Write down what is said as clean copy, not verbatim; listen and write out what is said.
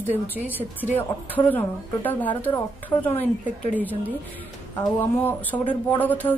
ଦେଉଛି, ସେଥିରେ 18 ଜଣ, ଟୋଟାଲ ଭାରତରେ 18 ଜଣ ଇନଫେକ୍ଟେଡ ହେଇଛନ୍ତି। ଆଉ ଆମ ସବୁଠାରୁ ବଡ଼ କଥା।